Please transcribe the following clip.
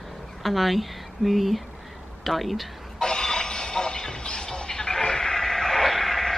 And I nearly died.